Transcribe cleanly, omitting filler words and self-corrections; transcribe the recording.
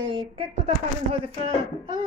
O que é que tu tá fazendo, Rosifran? Ah,